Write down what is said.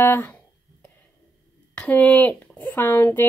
Clinique Foundation.